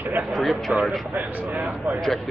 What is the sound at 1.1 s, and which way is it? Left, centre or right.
Speech, right.